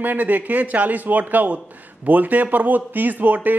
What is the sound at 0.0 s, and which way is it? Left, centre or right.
Speech, right.